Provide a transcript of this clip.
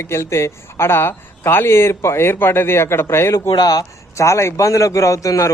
వెళ్తే ఆడ ఖాళీ ఏర్పడ్డది. అక్కడ ప్రజలు కూడా చాలా ఇబ్బందులకు గురవుతున్నారు.